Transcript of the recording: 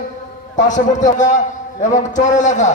পার্শ্ববর্তী এলাকা এবং চর এলাকা।